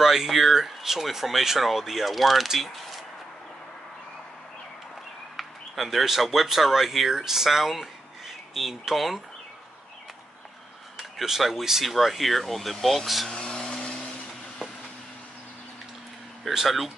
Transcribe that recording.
Right here, some information on the warranty. And there's a website right here, Soundintone, just like we see right here on the box. Here's a look